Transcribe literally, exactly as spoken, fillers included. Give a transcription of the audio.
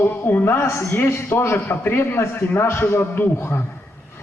У нас есть тоже потребности нашего духа.